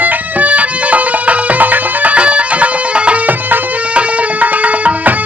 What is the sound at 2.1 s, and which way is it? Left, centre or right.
Music, right.